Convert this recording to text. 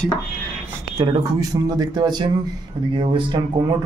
তো এটা খুবই সুন্দর দেখতে পাচ্ছেন, ওদিকে ওয়েস্টার্ন কোমোড।